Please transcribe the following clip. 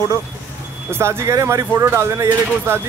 Photo उस्ताद जी कह रहे हैं हमारी फोटो डाल देना। ये देखो उस्ताद जी।